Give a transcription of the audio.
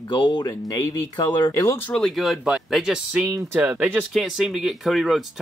gold and navy color. It looks really good, but they just can't seem to get Cody Rhodes'